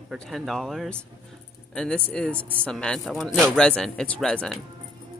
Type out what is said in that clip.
For $10. And this is cement. No, resin. It's resin.